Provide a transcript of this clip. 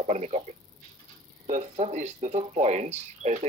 Pandemic COVID. The third point, I think.